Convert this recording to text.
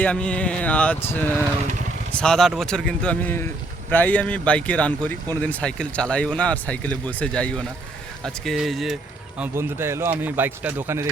আমি আজ 7-8 বছর কিন্তু আমি প্রায়ই আমি বাইকে রান করি, কোনো দিন সাইকেল চালাইও না আর সাইকেলে বসে যাইও না। আজকে এই যে আমার বন্ধুটা এলো, আমি বাইকটা দোকানে।